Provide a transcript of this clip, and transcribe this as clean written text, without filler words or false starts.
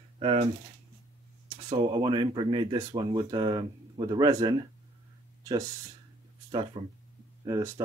So I want to impregnate this one with the resin. Just start from.